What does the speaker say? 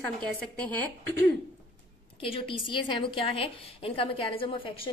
हम कह सकते हैं कि जो TCAs हैं वो क्या है, इनका mechanism of action.